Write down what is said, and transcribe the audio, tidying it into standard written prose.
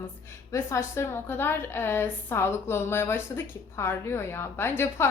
Ve saçlarım o kadar sağlıklı olmaya başladı ki parlıyor ya. Bence parlıyor.